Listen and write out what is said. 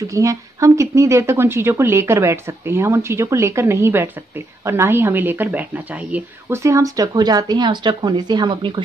चुकी हैं, हम कितनी देर तक उन चीज़ों को लेकर बैठ सकते हैं? हम उन चीज़ों को लेकर नहीं बैठ सकते और ना ही हमें लेकर बैठना चाहिए। उससे हम स्टक हो जाते हैं और स्टक होने से हम अपनी खुशी।